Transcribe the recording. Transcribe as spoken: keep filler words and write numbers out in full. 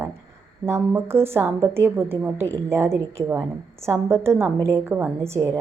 നമുക്ക് സാമ്പത്തിക ബുദ്ധിമുട്ട് ഇല്ലാതിരിക്കുവാനും സമ്പത്ത് നമ്മിലേക്ക് വന്നു ചേരാനും.